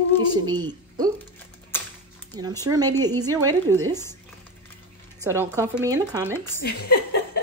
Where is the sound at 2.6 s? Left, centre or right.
Centre.